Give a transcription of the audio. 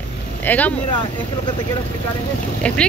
Mira, es que lo que te quiero explicar es esto.